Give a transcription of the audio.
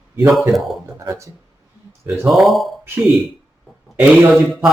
이렇게 나오면, 알았지? 그래서 P, A 여집합.